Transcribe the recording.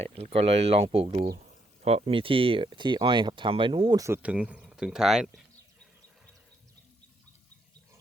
ก็เลยลองปลูกดู เพราะมีที่อ้อยครับทำไว้นู่นสุดถึงท้าย